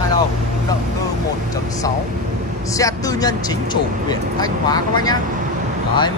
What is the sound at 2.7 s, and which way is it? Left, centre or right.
Speech, centre.